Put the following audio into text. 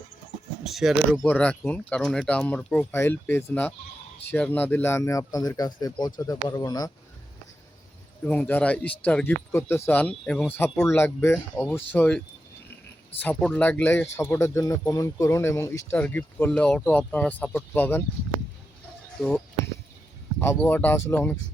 শেয়ারের উপর রাখুন, কারণ এটা আমার প্রোফাইল পেজ না। শেয়ার না দিলে আমি আপনাদের কাছে পৌঁছাতে পারবো না। এবং যারা স্টার গিফট করতে চান এবং সাপোর্ট লাগবে, অবশ্যই সাপোর্ট লাগলে সাপোর্টের জন্য কমেন্ট করুন এবং স্টার গিফট করলে অটো আপনারা সাপোর্ট পাবেন। তো আবহাওয়াটা আসলে অনেক।